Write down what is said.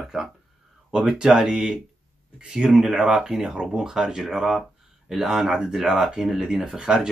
مكان، وبالتالي كثير من العراقيين يهربون خارج العراق. الآن عدد العراقيين الذين في خارج.